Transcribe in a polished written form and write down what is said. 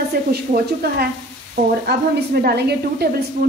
से खुश्क हो चुका है और अब हम इसमें डालेंगे 2 टेबलस्पून।